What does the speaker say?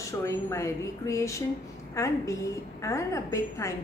Showing my recreation, and a big thank